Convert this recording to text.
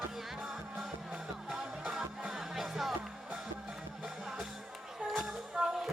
ไปสอบ